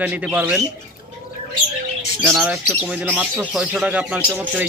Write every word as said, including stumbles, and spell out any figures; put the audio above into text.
নিতে পারবেন। দেন আর একশো কমে দিলে মাত্র ছয়শো টাকা আপনার চমৎকার।